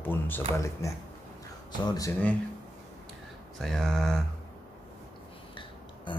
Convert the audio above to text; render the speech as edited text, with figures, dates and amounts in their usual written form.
Pun sebaliknya. So di sini saya.